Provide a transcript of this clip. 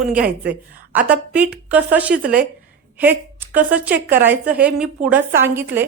घ्यायचंय. आता पीठ कसं शिजले हे कसं चेक करायचं हे मी पुढं सांगितले.